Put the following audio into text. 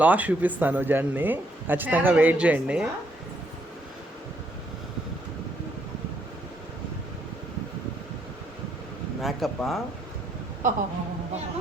Last చూపిస్తాను journey, ఖచ్చితంగా wait చేయండి. మేకప్పా?